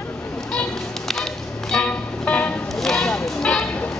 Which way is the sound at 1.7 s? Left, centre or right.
Centre.